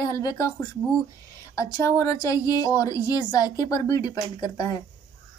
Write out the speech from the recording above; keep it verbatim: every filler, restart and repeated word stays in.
हलवे का खुशबू अच्छा होना चाहिए और ये जायके पर भी डिपेंड करता है।